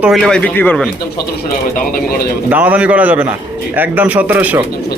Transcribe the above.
হইলে ভাই বিক্রি করবেন? একদম 1700 টাকা ভাই, দামাদামি করা যাবে না। দামাদামি করা যাবে না, একদম 1700।